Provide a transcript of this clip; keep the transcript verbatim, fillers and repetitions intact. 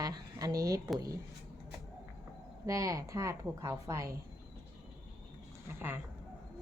อันนี้ปุ๋ย แร่ธาตุภูเขาไฟ นะคะ